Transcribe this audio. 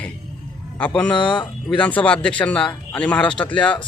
आपण विधानसभा अध्यक्षांना आणि महाराष्ट्रातल्या.